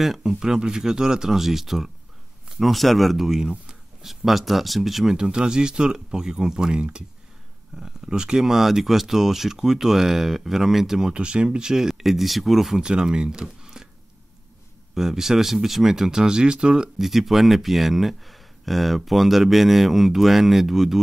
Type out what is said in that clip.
Un preamplificatore a transistor, non serve Arduino, basta semplicemente un transistor e pochi componenti. Lo schema di questo circuito è veramente molto semplice e di sicuro funzionamento. Vi serve semplicemente un transistor di tipo NPN, può andare bene un 2N22.